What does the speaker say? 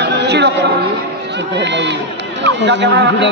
সেরকম। যাকে আমরা।